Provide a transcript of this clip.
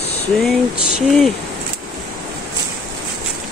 Gente!